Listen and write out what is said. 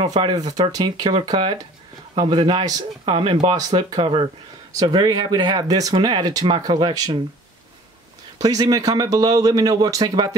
Friday the 13th Killer Cut with a nice embossed slipcover. So very happy to have this one added to my collection. Please leave me a comment below. Let me know what you think about